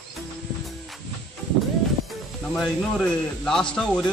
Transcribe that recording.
நம்ம இன்னொரு லாஸ்ட்டாக ஒரே